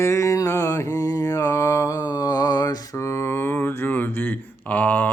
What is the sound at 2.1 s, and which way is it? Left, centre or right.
Mantra, left.